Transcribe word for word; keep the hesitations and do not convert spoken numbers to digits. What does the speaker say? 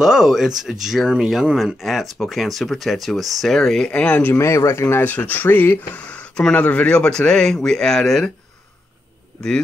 Hello, it's Jeremy Youngman at Spokane Super Tattoo with Sari, and you may recognize her tree from another video, but today we added these.